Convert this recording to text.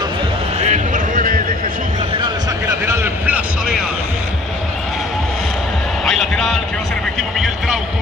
El número 9 de Jesús, lateral, saque lateral, Plaza Vea. Hay lateral que va a ser efectivo Miguel Trauco.